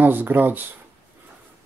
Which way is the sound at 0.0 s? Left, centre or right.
Right.